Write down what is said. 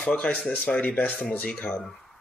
Erfolgreichsten ist, weil wir die beste Musik haben.